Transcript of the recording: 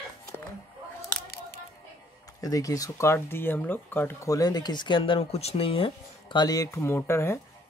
ये देखिए इसको काट दिए हम लोग, काट खोले। देखिए इसके अंदर में कुछ नहीं है, खाली एक मोटर है।